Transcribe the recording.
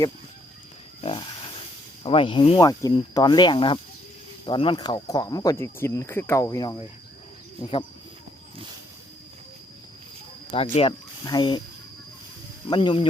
บ เอาไว้ให้งัวกินตอนแลงนะครับ ตอนมันเข้าคอกมันก็จะกินคือเก่าพี่น้องเอ้ย นี่ครับ ตากแดดให้ มันยุ่ม